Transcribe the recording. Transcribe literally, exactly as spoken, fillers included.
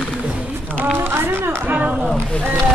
Oh, I don't know how.